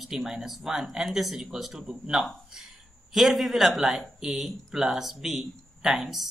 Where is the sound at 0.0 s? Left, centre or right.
Centre.